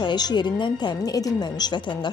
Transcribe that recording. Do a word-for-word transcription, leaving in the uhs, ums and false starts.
Yaşayış yerindən təmin edilməmiş vətəndaşlar.